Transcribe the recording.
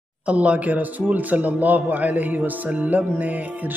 अल्लाह के रसूल सल्लल्लाहु अलैहि वसल्लम ने।